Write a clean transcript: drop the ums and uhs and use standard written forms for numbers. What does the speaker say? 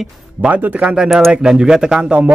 Bantu tekan tanda like dan juga tekan tombol.